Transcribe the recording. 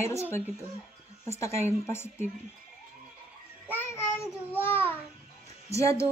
Virus pa gito. Basta kay positive. Nan dua. Diya.